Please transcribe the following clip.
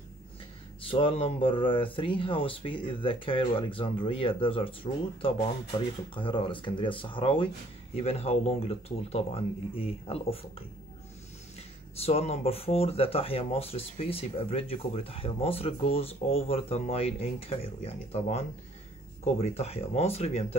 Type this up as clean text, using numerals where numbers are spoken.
سؤال number 3، how space is the Cairo Alexandria Desert Route؟ طبعا طريق القاهرة والاسكندرية الصحراوي، يبقى how long للطول طبعا الايه؟ الأفقي. سؤال number 4، the تحيا مصر space، يبقى bridge، كوبري تحيا مصر goes over the Nile in Cairo، يعني طبعا كوبري تحيا مصر بيمتد.